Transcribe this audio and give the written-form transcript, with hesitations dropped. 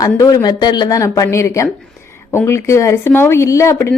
அந்த ஒரு மெத்தடில் தான் நான் பண்ணியிருக்கேன். உங்களுக்கு அரிசி மாவு இல்லை அப்படின்னா